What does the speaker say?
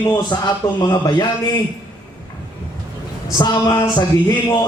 Sa atong mga bayani sama sa gihimo.